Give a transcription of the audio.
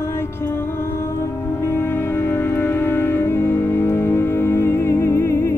I can be.